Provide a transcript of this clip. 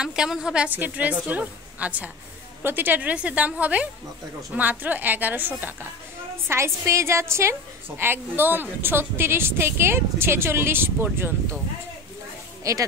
দাম কেমন হবে আজকের ড্রেসগুলো? আচ্ছা, প্রতিটা ড্রেসের দাম হবে মাত্র 1100 টাকা। সাইজ পেয়ে যাচ্ছেন একদম 36 থেকে 46 পর্যন্ত। এটা।